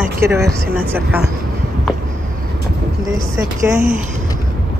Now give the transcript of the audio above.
Quiero ver si no han cerrado. Dice que.